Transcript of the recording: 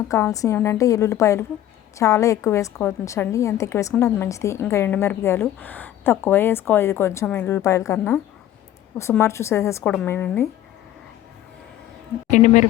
కావాల్సినవి ఏంటంటే ఎల్లుల్లిపాయలు చాలా ఎక్కువ వేసుకోవచ్చండి. ఎంత ఎక్కువ వేసుకుంటే అంత మంచిది. ఇంకా ఎండుమిరపకాయలు తక్కువ వేసుకోవాలి, ఇది కొంచెం ఎల్లుల్లిపాయల కన్నా సుమారు చూసేసుకోవడమేనండి. ఎండుమిరప.